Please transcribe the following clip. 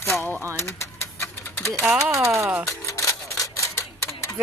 Ball on this. Ah.